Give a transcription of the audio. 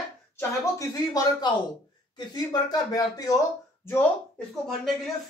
चाहे वो किसी भी वर्ग का हो, किसी भी वर्ग का अभ्यर्थी हो, जो इसको भरने के लिए।